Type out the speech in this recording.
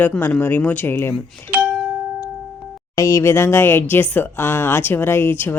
మనం రిమూవ్ చేయలేము. ఈ విధంగా ఎడ్జెస్ ఆ చివర ఈ చివర.